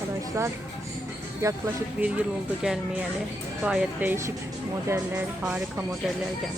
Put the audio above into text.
Arkadaşlar, yaklaşık bir yıl oldu gelmeyeli. Gayet değişik modeller, harika modeller gelmiş.